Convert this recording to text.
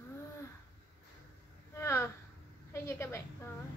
Thấy chưa các bạn?